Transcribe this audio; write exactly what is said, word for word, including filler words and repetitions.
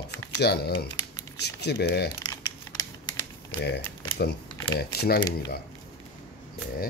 섞지 않은 식집의 예, 어떤 예, 진함입니다. 예.